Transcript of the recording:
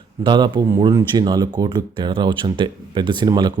దాదాపు 3 నుంచి 4 కోట్లు తేడా రావచ్చంతే. పెద్ద సినిమాలకు.